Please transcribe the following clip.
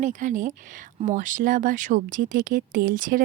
এখানে মশলা বা সবজি থেকে তেল ছেড়ে।